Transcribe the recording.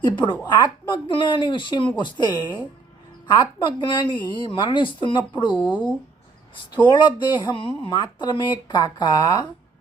ఇప్పుడు ఆత్మజ్ఞాని విషయంకి వస్తే, ఆత్మజ్ఞాని మరణిస్తున్నప్పుడు స్థూల దేహం మాత్రమే కాక.